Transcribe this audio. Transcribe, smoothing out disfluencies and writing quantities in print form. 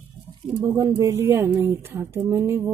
Bougainvillea नहीं था तो मैंने वो।